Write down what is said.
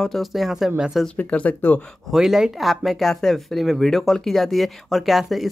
तो दोस्तों यहाँ से मैसेज भी कर सकते हो। होईलाइट ऐप में कैसे फ्री में वीडियो कॉल की जाती है और कैसे इस